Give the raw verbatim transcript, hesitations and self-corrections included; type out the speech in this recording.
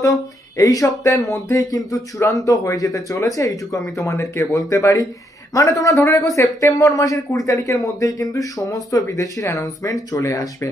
এই সপ্তাহের মধ্যেই কিন্তু চূড়ান্ত হয়ে যেতে চলেছে, এইটুকু আমি তোমাদেরকে বলতে পারি। মানে তোমরা ধরে রাখো সেপ্টেম্বর মাসের কুড়ি তারিখের মধ্যেই কিন্তু সমস্ত বিদেশির অ্যানাউন্সমেন্ট চলে আসবে।